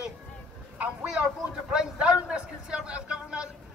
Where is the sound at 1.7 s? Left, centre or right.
Centre.